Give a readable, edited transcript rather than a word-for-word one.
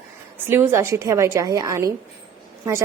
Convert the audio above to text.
Sleeves अशी ठेवायची आहे आणि अशा.